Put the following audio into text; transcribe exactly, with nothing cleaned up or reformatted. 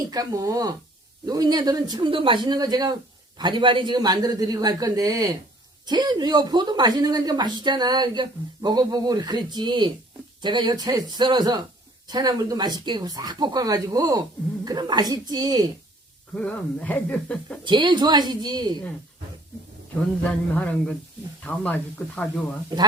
그러니까 뭐 노인네들은 지금도 맛있는 거 제가 바리바리 지금 만들어 드리고 갈 건데 제 여포도 맛있는 거니까 맛있잖아. 그러니까 먹어보고 그랬지. 제가 요 채 썰어서 채나물도 맛있게 싹 볶아가지고 그럼 맛있지. 그럼 해도 제일 좋아하시지. 전사님 하는 거 다 맛있고 다 좋아. 다.